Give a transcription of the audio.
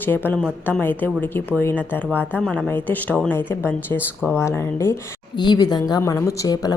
చేపలు మొత్తం అయితే ఉడికిపోయిన తర్వాత మనమైతే స్టవ్ని అయితే బంద్ చేసుకోవాలండి. ఈ విధంగా మనము చేపల.